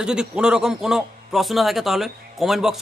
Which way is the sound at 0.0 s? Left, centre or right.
Centre.